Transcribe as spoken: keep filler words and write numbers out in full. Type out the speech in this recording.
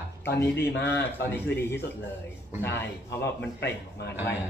ตอนนี้ดีมาก ตอนนี้คือดีที่สุดเลย ใช่ เพราะว่ามันเปล่งออกมาด้วย